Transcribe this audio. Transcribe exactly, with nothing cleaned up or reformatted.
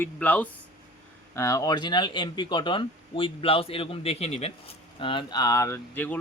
With blouse, original M P cotton with blouse, এরকম দেখে নেবেন। আর যেগুলো।